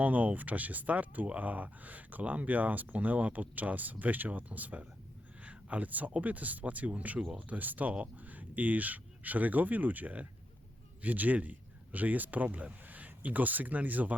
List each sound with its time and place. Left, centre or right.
0.0 s speech: right